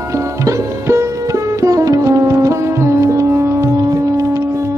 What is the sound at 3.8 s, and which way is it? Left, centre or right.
Music, right.